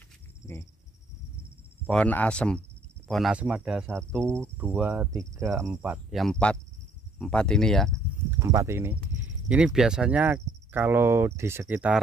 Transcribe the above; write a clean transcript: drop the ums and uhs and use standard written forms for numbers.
Nih, pohon asem. Pohon asem ada 1, 2, 3, 4. Ya 4 ini ya. 4 ini. Ini biasanya kalau di sekitar